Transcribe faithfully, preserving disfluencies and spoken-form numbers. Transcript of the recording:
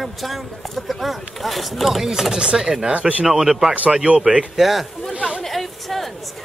Down, look at that. That is not easy to sit in that. Especially not when the backside you're big. Yeah. And what about when it overturns?